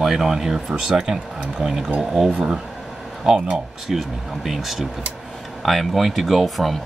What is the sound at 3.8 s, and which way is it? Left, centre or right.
Speech, centre.